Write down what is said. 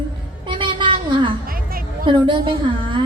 แม่แม่นั่งอะค่ะแต่หนูเดินไปหา